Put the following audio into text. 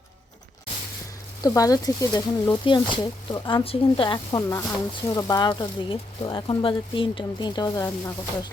তো বাজার থেকে দেখেন লতি আনছে, তো আনছে কিন্তু এখন না, আনছে হলো 12টার দিকে। তো এখন বাজে 3টা, আমি 3টা বাজে রান্না করতে আসলাম।